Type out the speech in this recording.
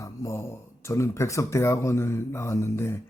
뭐 저는 백석대학원을 나왔는데